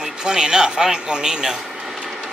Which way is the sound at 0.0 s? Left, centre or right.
Centre.